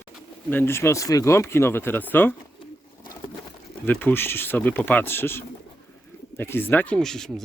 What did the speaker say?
Będziesz miał swoje gołąbki nowe teraz, co? Wypuścisz sobie, popatrzysz. Jakieś znaki musisz im.